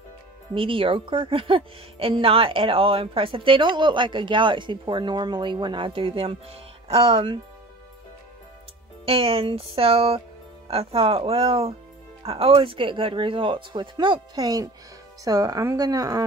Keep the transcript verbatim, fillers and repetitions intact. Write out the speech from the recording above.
mediocre and not at all impressive. They don't look like a galaxy pour normally when I do them. Um, and so I thought, well, I always get good results with milk paint, so I'm gonna um,